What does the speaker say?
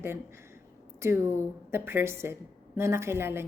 To the person na nakilala.